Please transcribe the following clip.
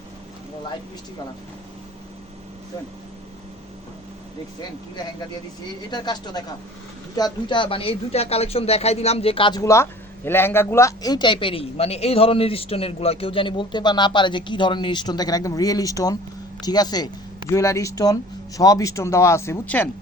Light মিষ্টি colour, দেখছেন কি লেহেঙ্গা দিয়ে দিছি। এটার কাজটা দেখা, দুইটা মানে এই দুইটা কালেকশন দেখাই দিলাম যে কাজগুলা, এই লেহেঙ্গাগুলা এই টাইপেরই, মানে এই ধরনের স্টোনেরগুলা, কেউ জানি বলতে বা না পারে যে কি ধরনের স্টোন। দেখেন একদম রিয়েল স্টোন, ঠিক আছে, জুয়েলারি স্টোন, সব স্টোন দেওয়া আছে, বুঝছেন।